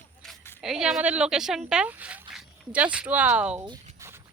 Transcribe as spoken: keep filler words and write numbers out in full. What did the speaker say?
এই যে আমাদের লোকেশনটা, জাস্ট ওয়াও।